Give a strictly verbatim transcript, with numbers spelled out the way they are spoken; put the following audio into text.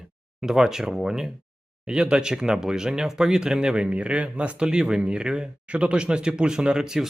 Два червоні. Є датчик наближення, в повітрі не вимірює, на столі вимірює. Щодо точності пульсу на руці в